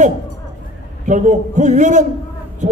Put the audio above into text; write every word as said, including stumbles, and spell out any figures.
결국 그 위에는.